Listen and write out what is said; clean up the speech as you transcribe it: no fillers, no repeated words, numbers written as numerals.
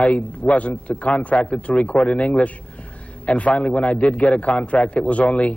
I wasn't contracted to record in English, and finally when I did get a contract, it was only